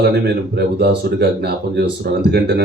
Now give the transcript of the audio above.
నేను ప్రభుదాసుడిగా జ్ఞాపం చేస్తున్నాను. ఎందుకంటే.